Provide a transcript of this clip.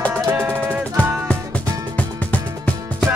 Shattered life.